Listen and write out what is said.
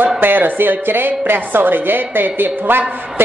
ពេលរសៀលជ្រេកព្រះសុរិយេទេទៀបថ្វាត់។